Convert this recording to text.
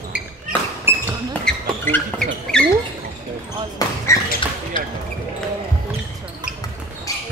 너는? 나 고희철. 고? 아, 진짜? 내가 좀 특이할 거야. 오, 고희철.